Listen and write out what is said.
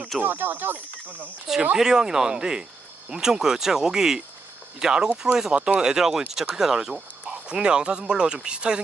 지금 페리왕이 나왔는데 엄청 커요. 제가 거기 이제 아르고 프로에서 봤던 애들하고는 진짜 크기가 다르죠. 국내 왕사슴벌레와 좀 비슷하게.